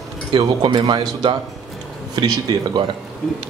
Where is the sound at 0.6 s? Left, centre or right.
Right.